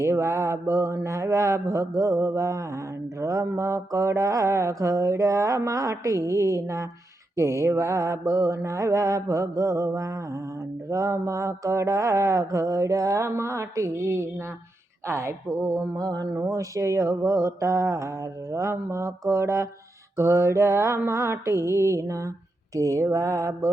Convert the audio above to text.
કેવા બનાવ્યા ભગવાન રમકડા ઘડ્યા માટીના. કેવા બનાવ્યા ભગવાન રમકડા ઘડ્યા માટીના. આપ્યો મનુષ્ય અવતાર રમકડા ઘડ્યા માટીના. કેવા.